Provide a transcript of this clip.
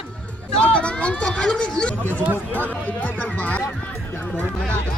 ย้อนกลับมาลองส่งไปลูกนี้76ครับอินเทนทางขวายังบอลมาได้